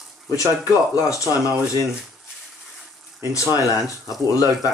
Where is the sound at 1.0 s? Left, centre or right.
Left.